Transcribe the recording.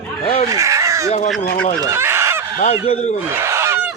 হ্যাঁ, ইয়া ঝামেলা হয়ে যায় ভাই, দিয়ে দিলে।